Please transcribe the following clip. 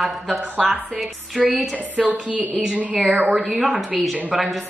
The classic straight, silky Asian hair, or you don't have to be Asian, but I'm just